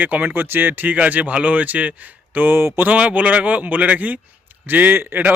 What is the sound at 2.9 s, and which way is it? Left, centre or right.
A man's voice, right.